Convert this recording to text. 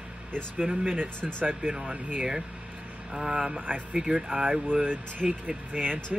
It's been a minute since I've been on here. I figured I would take advantage.